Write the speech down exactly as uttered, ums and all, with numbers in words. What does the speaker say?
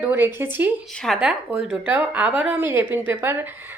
Do রেখেছি সাদা, ওই ডোটাও আবারও আমি রেপিন পেপার।